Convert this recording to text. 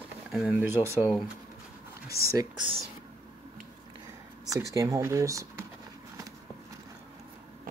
And then there's also six game holders.